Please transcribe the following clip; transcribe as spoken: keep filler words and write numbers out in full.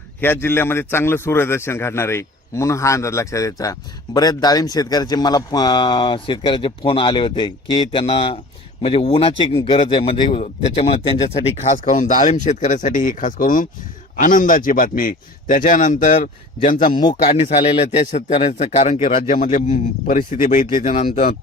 ह्या जिल्ह्यामध्ये चांगलं सूर्यदर्शन घडणार आहे, म्हणून हा अंदाज लक्षात घ्यायचा. बऱ्याच डाळिंब शेतकऱ्याचे मला फ- शेतकऱ्याचे फोन आले होते की त्यांना म्हणजे उन्हाची गरज आहे, म्हणजे त्याच्यामुळे त्यांच्यासाठी खास करून डाळिंब शेतकऱ्यासाठी ही खास करून आनंदाची बातमी आहे. त्याच्यानंतर ज्यांचा मूग काढणीस आलेला आहे त्या शेतकऱ्यांचं, कारण की राज्यामधले परिस्थिती बघितली त्यानंतर.